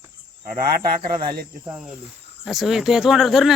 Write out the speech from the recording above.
अरे 8-11 झाले ते सांगायला. असं होय, तुझ्या तोंडावर धर ना.